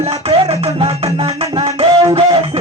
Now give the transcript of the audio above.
பேர சொன்னா தன்னா நானே.